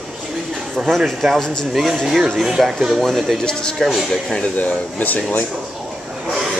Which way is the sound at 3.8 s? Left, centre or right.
Centre.